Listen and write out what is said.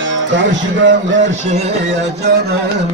Karşıdan karşıya canım.